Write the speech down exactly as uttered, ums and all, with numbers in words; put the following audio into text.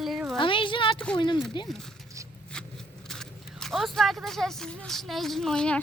Var. Ama Ecrin artık oynamıyor, değil mi? Olsun arkadaşlar, sizin için Ecrin oynar.